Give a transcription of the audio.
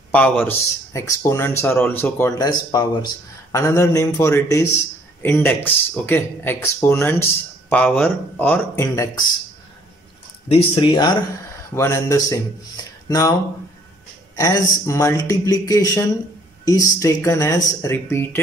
Powers. Exponents are also called as powers. Another name for it is index. Okay, exponents, power or index. These three are one and the same. Now, as multiplication is taken as repeated.